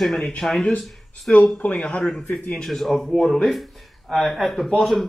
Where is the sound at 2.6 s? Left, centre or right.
Centre.